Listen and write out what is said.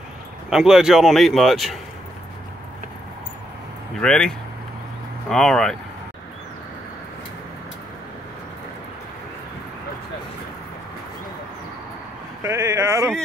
I'm glad y'all don't eat much. You ready? All right. Hey, Adam.